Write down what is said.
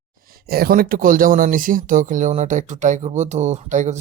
এখন একটু কলজা বোনা নিছি, তো কলজা বোনাটা একটু ট্রাই করবো। তো ট্রাই করতে।